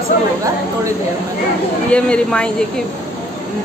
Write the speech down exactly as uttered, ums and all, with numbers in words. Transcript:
शुरू होगा थोड़ी देर में। ये मेरी माई जी की।